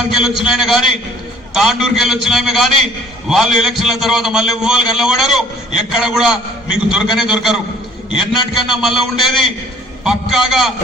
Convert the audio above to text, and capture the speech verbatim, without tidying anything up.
వెళ్ళి వచ్చిన ఆయన కానీ, తాండూరుకి వెళ్ళి వచ్చిన ఆమె కానీ, వాళ్ళు ఎలక్షన్ల తర్వాత మళ్ళీ ఎవ్వరు కనబడరు. ఎక్కడ కూడా మీకు దొరకనే దొరకరు. ఎన్నటికన్నా మళ్ళీ ఉండేది పక్కాగా.